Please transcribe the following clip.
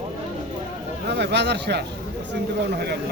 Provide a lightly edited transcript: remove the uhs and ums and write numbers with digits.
না ভাই, বাজার শেষ, চিনতে পারবো না।